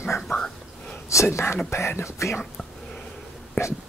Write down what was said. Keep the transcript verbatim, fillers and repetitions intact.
Remember sitting on the bed and feeling and